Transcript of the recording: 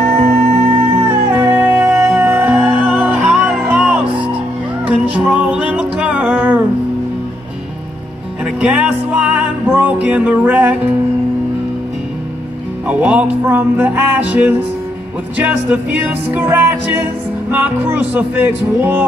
I lost control in the curve, and a gas line broke in the wreck. I walked from the ashes with just a few scratches, my crucifix wore.